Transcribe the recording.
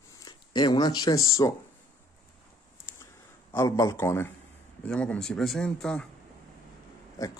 E un accesso al balcone. Vediamo come si presenta. Ecco.